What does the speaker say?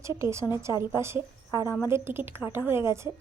স্টেশনের চারিপাশে। আর আমাদের টিকিট কাটা হয়ে গেছে।